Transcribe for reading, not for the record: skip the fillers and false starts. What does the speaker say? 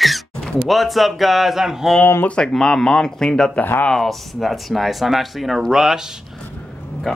What's up, guys? I'm home. Looks like my mom cleaned up the house. That's nice. I'm actually in a rush. Got